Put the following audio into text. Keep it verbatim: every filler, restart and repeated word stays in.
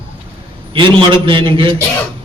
ಏನು ಮಾಡಿದ್ನೆ ನಿಂಗೆ?